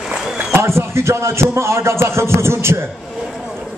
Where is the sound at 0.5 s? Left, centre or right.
Right.